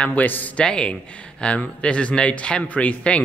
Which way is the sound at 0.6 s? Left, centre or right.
Centre.